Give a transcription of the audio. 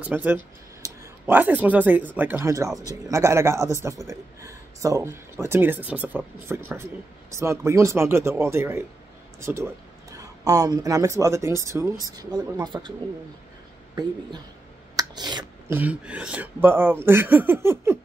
Expensive. Well, I say expensive, I say it's like $100 a change. And I got other stuff with it. So, but to me, that's expensive for freaking perfume. Smell, but you want to smell good though all day, right? So do it. And I mix it with other things too. I like my fraction, ooh, baby. But.